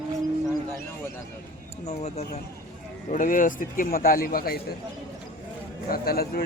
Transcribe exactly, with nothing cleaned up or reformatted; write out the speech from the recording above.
सांगाय नव्वद हजार. नव्वद हजार. थोडं व्यवस्थित किंमत आली बघा इथं. दाताला जुळ.